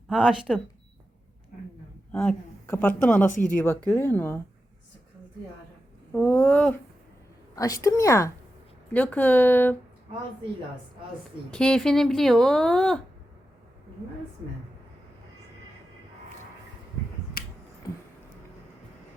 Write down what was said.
Ha açtım. Ha kapattım ha, nasıl gidiyor bak, görüyor musun? Sıkıldı yarabbim. Oh. Açtım ya. Lokum. Az değil az, az değil. Keyfini biliyor. Oh. Bilmez mi?